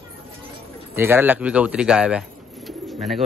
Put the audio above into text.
ये कह रहा लकवी कबूतरी गायब है। मैंने कहा।